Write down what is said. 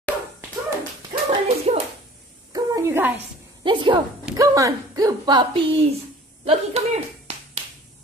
Come on, come on, let's go. Come on, you guys. Let's go. Come on, good puppies. Loki, come here.